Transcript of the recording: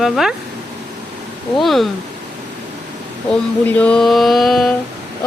বাবা, ওম ওম বলো।